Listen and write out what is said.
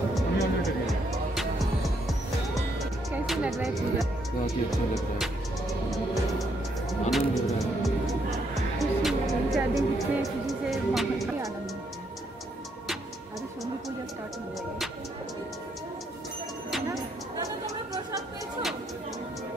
कैसे लग रहा है पूजा? बहुत ही अच्छा लग रहा है, आनंद हो रहा है। खुशी, 3-4 दिन कितने खुशी से माहौल ही आनंद होता है। अभी संधि पूजा स्टार्ट हो जाएगी, है ना? দাদা, তোমরা প্রসাদ পেয়েছো?